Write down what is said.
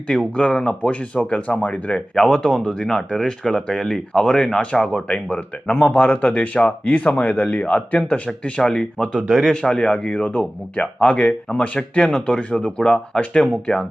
ಉಗ್ರರನ್ನ ಪೋಷಿಸೋ ಕೆಲಸ ಮಾಡಿದ್ರೆ ಯಾವತ್ತೋ ಒಂದು ದಿನ ಟೆರರಿಸ್ಟ್ಗಳ ಕೈಯಲ್ಲಿ ಅವರೇ ನಾಶ ಆಗೋ ಟೈಮ್ ಬರುತ್ತೆ. ನಮ್ಮ ಭಾರತ ದೇಶ ಈ ಸಮಯದಲ್ಲಿ ಅತ್ಯಂತ ಶಕ್ತಿಶಾಲಿ ಮತ್ತು ಧೈರ್ಯಶಾಲಿಯಾಗಿ ಇರೋದು ಮುಖ್ಯ. ಹಾಗೆ ನಮ್ಮ ಶಕ್ತಿಯನ್ನು ತೋರಿಸೋದು ಕೂಡ ಅಷ್ಟೇ ಮುಖ್ಯ.